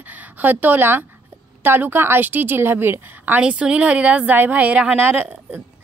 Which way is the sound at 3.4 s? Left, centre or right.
Centre.